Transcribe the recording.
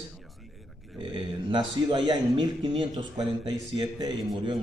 Nacido allá en 1547 y murió en